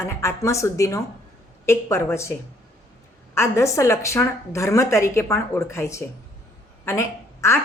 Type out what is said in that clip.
અને આત્મશુદ્ધિનો એક પર્વ છે. આ 10 લક્ષણ ધર્મ તરીકે પણ ઓળખાય છે અને 8.